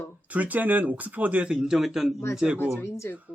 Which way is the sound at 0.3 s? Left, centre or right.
Right.